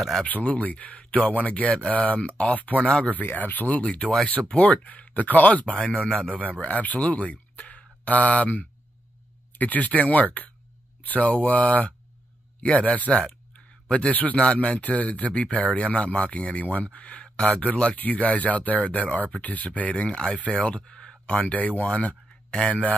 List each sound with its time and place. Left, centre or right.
0.2 s speech: left
5.8 s speech: centre